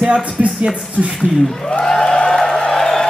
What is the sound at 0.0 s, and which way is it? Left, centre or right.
Speech, right.